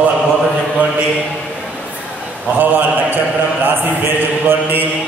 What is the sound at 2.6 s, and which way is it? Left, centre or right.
A man's voice, right.